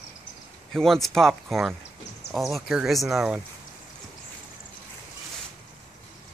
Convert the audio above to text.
Who wants popcorn? Oh, look, here goes another one.